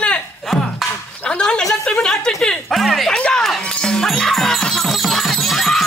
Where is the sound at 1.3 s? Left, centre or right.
Centre.